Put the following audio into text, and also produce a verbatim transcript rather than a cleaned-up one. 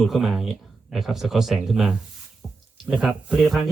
ดูดเข้ามาอย่างเงี้ยนะครับสังเคราะห์แสงขึ้นมานะครับผลิตภัณฑ์